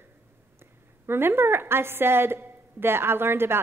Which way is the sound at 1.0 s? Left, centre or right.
Right.